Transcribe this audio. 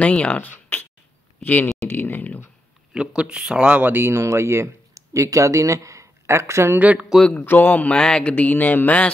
नहीं यार, ये नहीं दीन है इन लोग कुछ सड़ा हुआ दीन होगा। ये क्या दीन है? Extended quick draw mag दीन है। मैं।